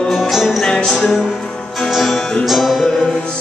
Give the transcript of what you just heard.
Connection, the lovers.